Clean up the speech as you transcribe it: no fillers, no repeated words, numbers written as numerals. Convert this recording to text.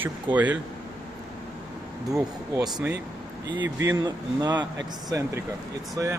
Щупкогель двохосний, і він на ексцентриках. І це